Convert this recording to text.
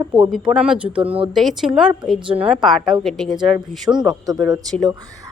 পড়বি পর আমার জুতোর মধ্যেই ছিল, আর এর জন্য আমার পাটাও কেটে গেছে আর ভীষণ রক্ত বেরোচ্ছিলো।